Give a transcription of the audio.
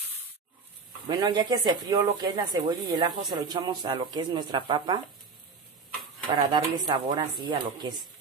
Bueno, ya que se frió lo que es la cebolla y el ajo, se lo echamos a lo que es nuestra papa para darle sabor así a lo que es.